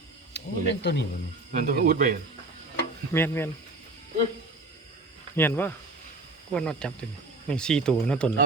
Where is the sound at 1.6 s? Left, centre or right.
Right.